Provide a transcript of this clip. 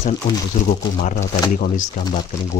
उन बुजुर्गों को मार रहा होता है। अगली कॉमिक्स का हम बात करें।